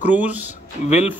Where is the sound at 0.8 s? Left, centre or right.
Left.